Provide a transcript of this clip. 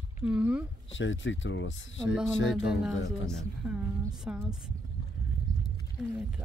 Hı hı. Şehitliktir orası. Allah onlardan Şehit var orada yatan razı olsun. Yani. Ha, sağ olsun. Evet.